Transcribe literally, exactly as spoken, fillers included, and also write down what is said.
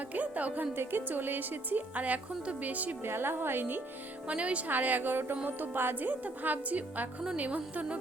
তা ওখান থেকে চলে এসেছি। আর এখন তো বেশি বেলা হয়নি, মানে ওই সাড়ে এগারোটার মতো বাজে। তা ভাবছি এখনও নেমন্তন্ন।